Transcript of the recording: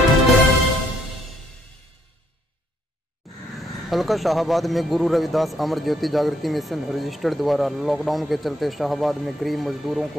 हल्का शाहाबाद में गुरु रविदास अमर ज्योति जागृति मिशन रजिस्टर्ड द्वारा लॉकडाउन के चलते शाहाबाद में गरीब मजदूरों को।